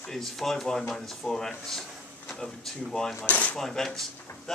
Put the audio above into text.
Is 5y minus 4x over 2y minus 5x.